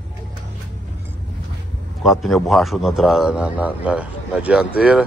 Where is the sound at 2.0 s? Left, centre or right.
Centre.